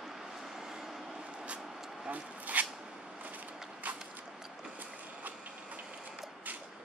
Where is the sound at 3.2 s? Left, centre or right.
Right.